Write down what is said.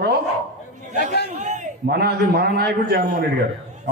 మన నాయకుడు జగన్మోహన్ రెడ్డి గారు.